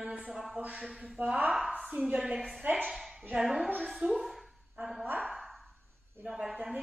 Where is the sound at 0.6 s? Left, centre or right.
Right.